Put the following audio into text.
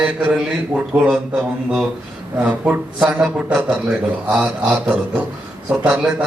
ನಾಯಕರಲ್ಲಿ ಉಟ್ಕೊಳ್ಳುವಂಥ ಒಂದು ಸಣ್ಣ ಪುಟ್ಟ ತರಲೆಗಳು, ಆ ಥರದ್ದು. ಸೊ ತರಲೆ.